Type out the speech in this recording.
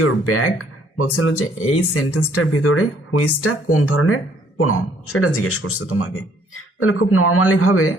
Your bag? বলছিল যে এই সেন্টেন্সটার ভিতরে হুইচটা কোন ধরনের প্রোনাউন সেটা জিজ্ঞেস করছে তোমাকে। তাহলে খুব নর্মালিভাবে।